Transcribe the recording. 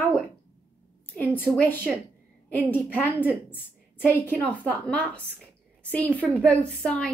Intuition, independence, taking off that mask, seeing from both sides.